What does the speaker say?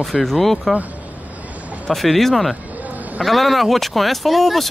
Feijuca. Tá feliz, mano? A galera na rua te conhece? Falou, você